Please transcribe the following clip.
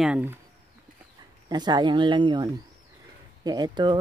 Yan. Nasayang lang yon. Kaya ito.